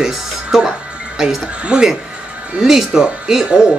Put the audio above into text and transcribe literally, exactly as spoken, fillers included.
Toma, ahí está, muy bien. Listo, y oh,